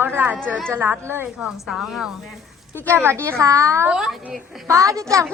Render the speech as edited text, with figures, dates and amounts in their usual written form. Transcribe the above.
ราเจอจรัสเลยของสาวเฮาพี่แก้มสวัสดีครับ ป้าพี่แก้ม.